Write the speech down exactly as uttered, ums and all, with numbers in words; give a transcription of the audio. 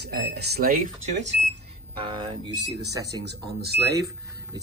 a slave to it, and you see the settings on the slave. It